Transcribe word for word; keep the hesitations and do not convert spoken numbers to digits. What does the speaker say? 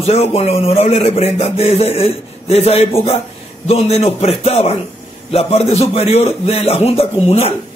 Con los honorables representantes de, ese, de esa época, donde nos prestaban la parte superior de la Junta Comunal.